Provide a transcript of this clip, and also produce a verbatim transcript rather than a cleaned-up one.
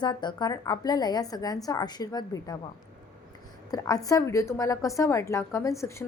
जातं, कारण आपल्याला या सगळ्यांचा आशीर्वाद भेटावा. तर आजचा व्हिडिओ तुम्हाला कसा वाटला कमेंट सेक्शन.